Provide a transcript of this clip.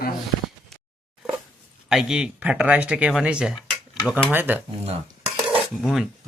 আজকে ফ্যাটা রাইসটা কে বানিয়েছে? লোকান হয় তো? না। বোন।